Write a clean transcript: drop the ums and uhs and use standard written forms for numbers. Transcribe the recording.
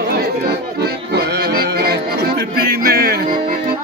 Făcut bine.